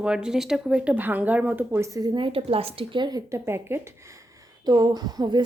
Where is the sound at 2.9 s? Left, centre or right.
Right.